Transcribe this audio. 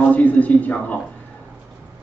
气式信箱哈。